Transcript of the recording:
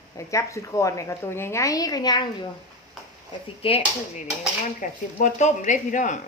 ไปจับสุดก่อนเนี่ยก็ตัวใหญ่ๆก็ย่างอยู่ ก็สิแกะพวกนี้นี่มันก็สิบ่ต้มเด้พี่น้อง.